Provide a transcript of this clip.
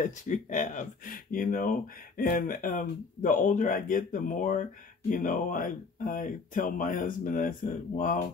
That you have, you know. And the older I get, the more, you know, I tell my husband, I said, wow.